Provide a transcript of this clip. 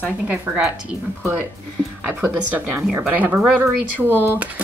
I think I forgot to even put, I put this stuff down here, but I have a rotary tool.